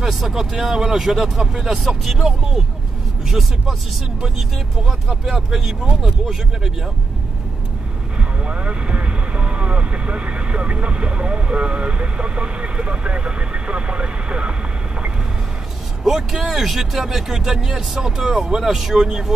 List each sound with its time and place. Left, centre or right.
0.0 s speech: centre
8.5 s speech: right
16.0 s speech: centre